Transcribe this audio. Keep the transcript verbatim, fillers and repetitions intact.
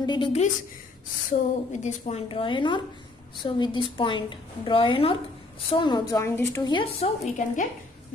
Degrees. So with this point draw an arc. So with this point draw an arc. So now join these two here, so we can get.